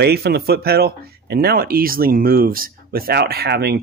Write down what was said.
Away from the foot pedal, and now it easily moves without having